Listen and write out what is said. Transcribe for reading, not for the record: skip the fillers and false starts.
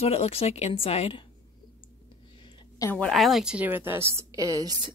What it looks like inside. And what I like to do with this is